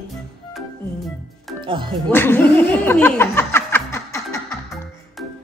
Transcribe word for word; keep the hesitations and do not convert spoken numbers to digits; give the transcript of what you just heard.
Mm. Oh. What do you mean?